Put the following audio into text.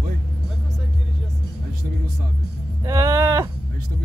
Oi? Como é que consegue dirigir assim? A gente também não sabe. Ah. A gente também.